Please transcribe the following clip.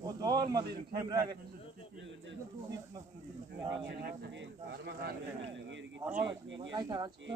O dolma dedim, kemräk.